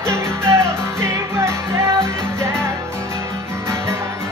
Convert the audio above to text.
So we felt they were selling that.